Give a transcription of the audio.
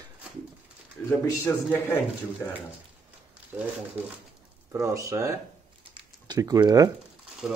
Żebyś się zniechęcił teraz. Czekam tu. Proszę. Dziękuję.